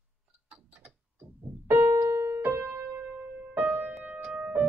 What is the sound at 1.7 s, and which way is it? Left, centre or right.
Keyboard, right.